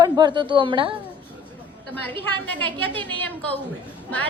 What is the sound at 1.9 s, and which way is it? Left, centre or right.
A woman's voice, centre.